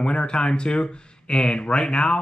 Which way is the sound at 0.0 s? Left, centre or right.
Left.